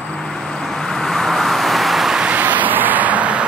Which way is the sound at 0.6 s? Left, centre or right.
Centre.